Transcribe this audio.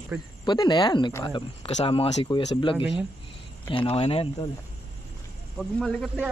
Pwede na yan. Nagpaalam. Kasama nga si Kuya sa vlog eh. Ganyan. Yan, okay na yan, tol. Pag malikot na.